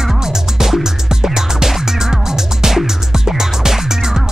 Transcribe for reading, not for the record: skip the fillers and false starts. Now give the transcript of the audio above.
(no speech)